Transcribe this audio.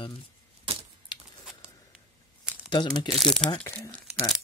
Doesn't make it a good pack. That